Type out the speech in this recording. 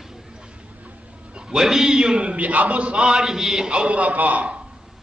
வலியுன் B அப்சாரிஹி அவ்ரகா.